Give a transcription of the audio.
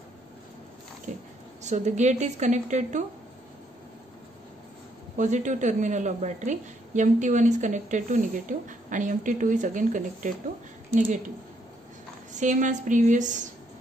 Okay, so the gate is connected to positive terminal of battery, MT1 is connected to negative and MT2 is again connected to negative. Same as previous.